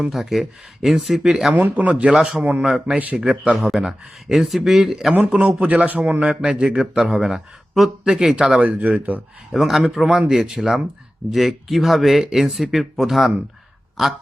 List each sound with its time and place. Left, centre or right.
0.0 s speech: centre
1.5 s speech: right
1.9 s a man's voice: right
2.1 s a man's voice: centre
2.4 s speech: right
2.6 s a man's voice: centre
2.9 s speech: right
3.8 s speech: centre
5.3 s a man's voice: right
6.4 s a man's voice: centre
8.5 s speech: right
9.5 s speech: centre